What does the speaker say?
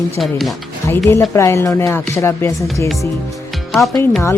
ఈయన. 5 ఏళ్ల ప్రాయంలోనే అక్షరాభ్యాసం చేసి ఆపై 4